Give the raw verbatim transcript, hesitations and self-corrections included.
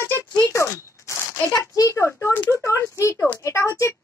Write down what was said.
হচ্ছে three tone, এটা three tone, tone to tone three tone. এটা হচ্ছে।